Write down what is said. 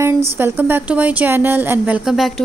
Friends, welcome back to my channel and welcome back to